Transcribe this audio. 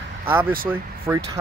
Obviously, free